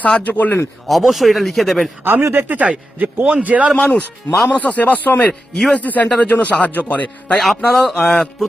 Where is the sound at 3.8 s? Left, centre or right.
Left.